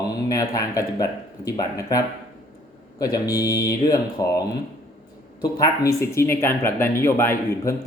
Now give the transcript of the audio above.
แนวทางการปฏิบัตินะครับ ก็จะมีเรื่องของ ทุกพรรคมีสิทธิในการผลักดันนโยบายอื่นเพิ่ม